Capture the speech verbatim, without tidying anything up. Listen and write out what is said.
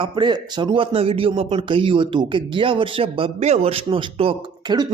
આપણે શરૂઆતના વિડીયોમાં પણ કહ્યું હતું કે ગયા વર્ષે બબ્બે વર્ષનો સ્ટોક ખેડૂત.